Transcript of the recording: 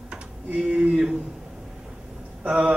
E